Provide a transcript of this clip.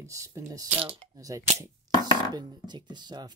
Spin this out as I take this off.